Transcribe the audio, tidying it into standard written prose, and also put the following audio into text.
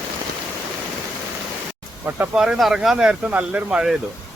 വട്ടപ്പാറയിൽ നിന്ന് ഇറങ്ങാൻ നേരത്തെ നല്ലൊരു മഴ ചെയ്തു.